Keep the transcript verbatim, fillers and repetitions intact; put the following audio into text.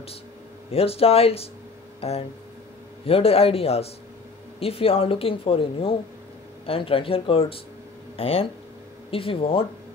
Hairstyles and hair dye ideas. If you are looking for a new and trend haircuts, and if you want.